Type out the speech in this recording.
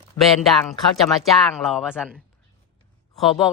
แบรนด์ดังเขาจะมาจ้างเหรอ ว่าซั่น ขอบอก